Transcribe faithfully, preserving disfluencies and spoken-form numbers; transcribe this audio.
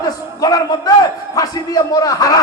গলার মধ্যে ফাঁসি দিয়ে মরা হারাম।